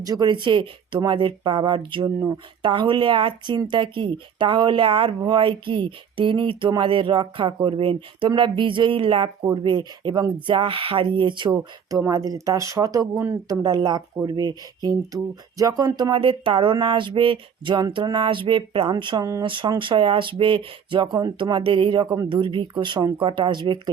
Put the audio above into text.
করেছে তোমাদের পাবার জন্য। তাহলে আর চিন্তা কি? তাহলে আর ভয় কি? তিনি তোমাদের রক্ষা করবেন, তোমরা বিজয়ী লাভ করবে এবং যা হারিয়েছ তোমাদের তার শতগুণ তোমরা লাভ করবে। কিন্তু যখন তোমাদের তাড়না আসবে, যন্ত্রণা আসবে, প্রাণ সংশয় আসবে, যখন তোমাদের এই রকম দুর্ভিক্ষ সংকট আসবে।